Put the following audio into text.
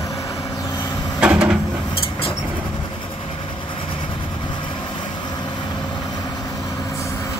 (no speech)